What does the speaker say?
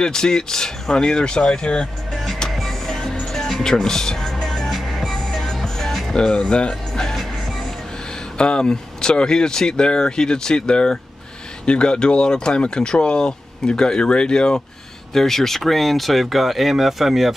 Heated seats on either side here. Let me turn this, that. So heated seat there, heated seat there. You've got dual auto climate control. You've got your radio. There's your screen. So you've got AM, FM, you have